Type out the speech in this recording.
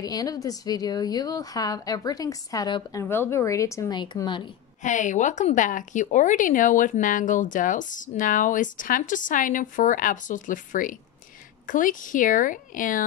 The end of this video, you will have everything set up and will be ready to make money. Hey, welcome back. You already know what Mangle does. Now it's time to sign up for absolutely free. Click here and